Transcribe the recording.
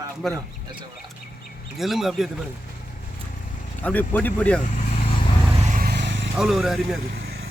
பாருங்க, எலும்பு அப்படியே எடுத்து பாருங்க, அப்படியே பொடி பொடியாக அவ்வளோ ஒரு அருமையாக இருக்குது.